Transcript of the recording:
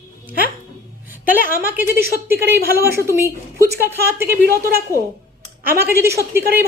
হ্যাঁ, তাহলে আমাকে যদি সত্যিকারেই ভালোবাসো তুমি ফুচকা খাওয়ার থেকে বিরত রাখো। আমাকে যদি সত্যিকারেই।